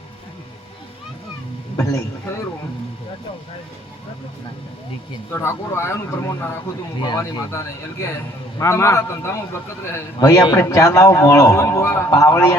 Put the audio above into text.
ભલે. તો ઠાકોર આયાનું પ્રમાણ ના રાખું તો હું ભવાની માતાને એમ કે તમારા ધંધામાં બરકત રહે. ભાઈ, આપણે ચા લાવો મોળો પાવળિયા.